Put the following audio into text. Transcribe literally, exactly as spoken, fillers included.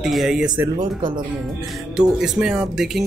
है, ये silver colour में है। तो इसमें आप देखेंगे।